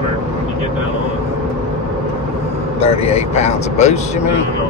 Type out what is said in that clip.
When you get that on. 38 pounds of boost, you mean? No,